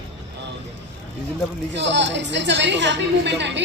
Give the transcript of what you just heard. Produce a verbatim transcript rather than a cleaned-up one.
Diesel డబ్బులు నీకే సంబంధం. It's a very happy moment అండి.